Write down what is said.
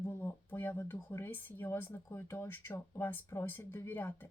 Було, поява духу рисі є ознакою того, що вас просять довіряти.